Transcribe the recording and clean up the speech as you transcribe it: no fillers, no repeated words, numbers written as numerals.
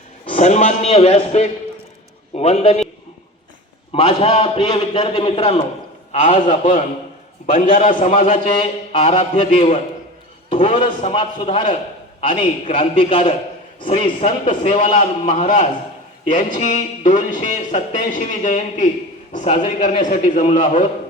सन्माननीय व्यासपीठ, वंदनीय माझ्या प्रिय विद्यार्थी मित्रांनो, आज आपण बंजारा समाजाचे आराध्य दैवत, थोर समाज सुधारक आणि क्रांतिकारक श्री संत सेवालाल महाराज यांची 287वी जयंती साजरी करण्यासाठी जमलो आहोत.